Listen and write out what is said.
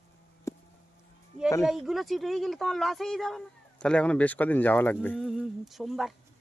এইগুলো চিট হয়ে গেলে তোমার লস হয়ে যাবে না? তাহলে এখন বেশ কদিন যাওয়া লাগবে। সোমবার।